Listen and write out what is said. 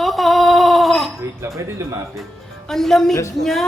Oh! Wait lang, pwede lumapit. Ang lamig niya.